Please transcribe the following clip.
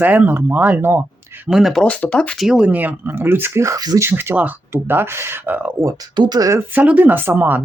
Нормально. Ми не просто так втілені в людських фізичних тілах тут. Да? От. Тут ця людина сама.